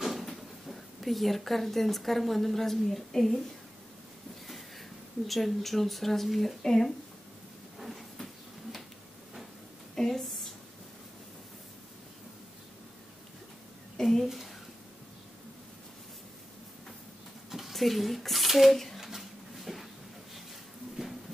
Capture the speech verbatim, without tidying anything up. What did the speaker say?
Пьер Карден с карманом размер L. Джек Джонс размер М, S, L, три икс эль.